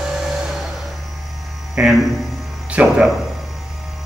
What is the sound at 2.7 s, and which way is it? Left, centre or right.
Speech, centre.